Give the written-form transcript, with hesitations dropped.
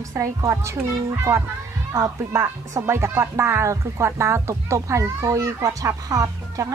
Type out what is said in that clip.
ស្រីគាត់ឈឺគាត់ពិបាក សូម្បីតែគាត់ដើរ គឺគាត់ដើរទប់ទប់ហើយអង្គុយ គាត់ឆាប់ហត់អញ្ចឹង។